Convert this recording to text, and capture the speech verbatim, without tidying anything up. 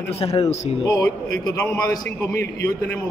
Se ha reducido? Hoy encontramos más de cinco mil y hoy tenemos.